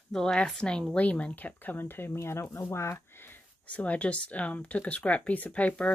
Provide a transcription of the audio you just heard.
The last name Leamon kept coming to me. I don't know why. So I just took a scrap piece of paper.